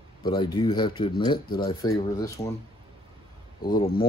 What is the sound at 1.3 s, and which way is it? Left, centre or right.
Speech, left.